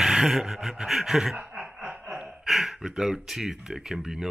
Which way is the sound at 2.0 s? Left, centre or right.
Centre.